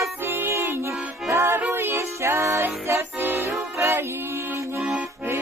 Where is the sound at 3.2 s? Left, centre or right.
Right.